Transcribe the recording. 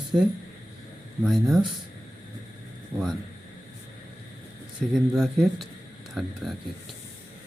আছে -1, second bracket, third bracket.